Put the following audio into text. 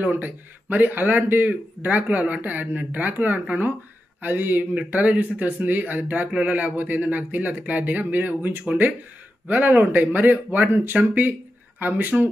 ఉంటాయి. మరి అలాంటి డ్రాకులాలు అంటే డ్రాకులా అంటాను, అది మీరు ట్రైలర్ చూస్తే తెలుస్తుంది అది డ్రాకులా లేకపోతే ఏందో నాకు తెలియదు, అది క్లారిటీగా మీరే ఊహించుకోండి. వేలాలో ఉంటాయి. మరి వాటిని చంపి ఆ మిషన్.